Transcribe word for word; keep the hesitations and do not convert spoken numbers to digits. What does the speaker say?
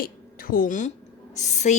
ถุง C.